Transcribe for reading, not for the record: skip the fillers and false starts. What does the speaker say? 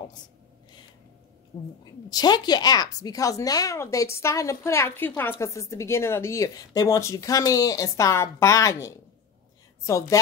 Check your apps, because now they're starting to put out coupons because it's the beginning of the year. They want you to come in and start buying. So